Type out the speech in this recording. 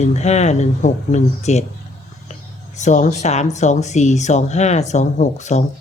15 16 17 23 24 25 26 2